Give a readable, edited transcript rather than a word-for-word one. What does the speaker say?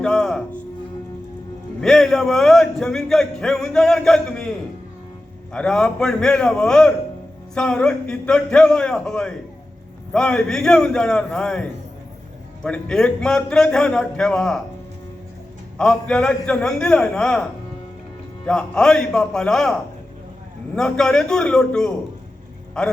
का? मेल्यावर जमीन काय घेऊन जाणार काय तुम्ही? अरे, आपण मेल्यावर सारं इथं ठेवाया हवंय, काय बी घेऊन जाणार नाही. पण एक मात्र ध्यानात ठेवा, आपल्याला जन्म दिलाय ना त्या आई बापाला नकारे दूर लोटू. अरे.